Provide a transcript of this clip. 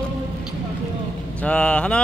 자, 하나.